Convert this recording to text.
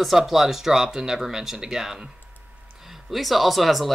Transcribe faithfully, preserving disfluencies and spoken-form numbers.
The subplot is dropped and never mentioned again. Lisa also has a